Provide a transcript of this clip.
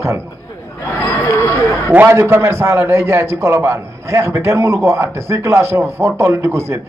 Kan waa ji commerçant la, day jaay ci Colobane. Xeex bi kenn mënu koo àtte, circulation bi foo toll di ko séen.